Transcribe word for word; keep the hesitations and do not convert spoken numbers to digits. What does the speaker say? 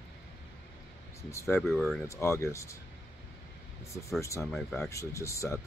Since February, and it's August. It's the first time I've actually just sat